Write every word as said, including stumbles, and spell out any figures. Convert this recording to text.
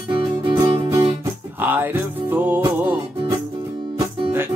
I'd have thought that